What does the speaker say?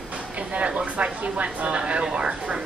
And then it looks like he went to the OR from